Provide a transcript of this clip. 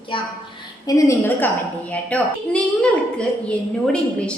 എന്ന് നിങ്ങൾ കമൻറ്റ് ചെയ്യുക കേട്ടോ. നിങ്ങൾക്ക് എന്നോട് ഇംഗ്ലീഷ്.